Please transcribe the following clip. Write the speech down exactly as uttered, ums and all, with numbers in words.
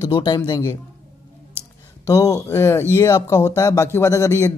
तो दो टाइम देंगे। तो ये आपका होता है। बाकी बात अगर ये।